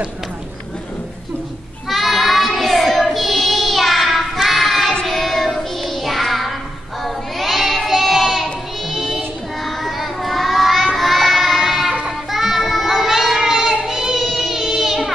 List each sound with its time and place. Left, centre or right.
1.9 s child singing: centre
11.0 s a sound: centre
12.3 s child singing: centre